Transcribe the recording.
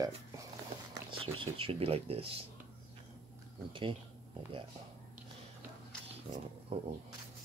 So it should be like this. Okay, like that. So, uh-oh.